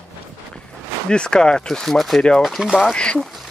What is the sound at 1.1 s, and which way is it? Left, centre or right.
Speech, centre.